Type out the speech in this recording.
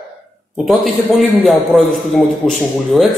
Που τότε είχε πολλή δουλειά ο πρόεδρος του Δημοτικού Συμβουλίου, έτσι.